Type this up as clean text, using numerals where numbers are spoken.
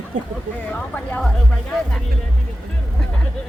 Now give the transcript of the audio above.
ร้องคนเดียว เออไปได้พอดีเลยตี 1:30